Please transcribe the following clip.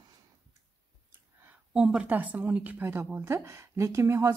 11 taqsim 12 paydo bo'ldi. Lekin men hozir.